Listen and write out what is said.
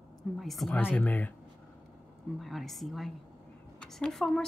唔係個示威，牌寫咩嘅？唔係我哋示威。寫 former。